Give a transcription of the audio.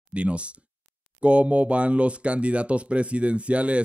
Dinos, ¿cómo van los candidatos presidenciales?